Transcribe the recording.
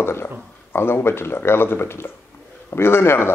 അത് നമുക്ക് പറ്റില്ല, കേരളത്തിൽ പറ്റില്ല. അപ്പോൾ ഇത് തന്നെയാണ്.